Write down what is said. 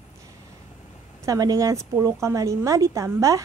Sama dengan 10,5 ditambah